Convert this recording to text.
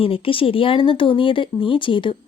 നിനക്ക് ശരിയാണെന്ന് തോന്നിയത് നീ ചെയ്തു.